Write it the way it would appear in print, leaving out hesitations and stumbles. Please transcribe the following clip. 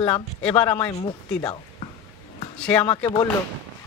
বললাম, এবার আমায় মুক্তি দাও। সে আমাকে বলল,